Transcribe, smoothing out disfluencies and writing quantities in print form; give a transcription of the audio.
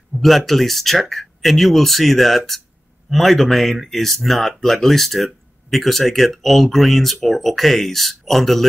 Blacklist check, and you will see that my domain is not blacklisted because I get all greens or OKs on the